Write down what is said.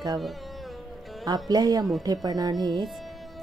ऐकावं. आपल्या या मोठेपणानेच.